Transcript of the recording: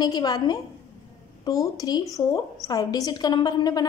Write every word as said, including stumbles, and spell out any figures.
के बाद में two three four five digit का नंबर हमने बना।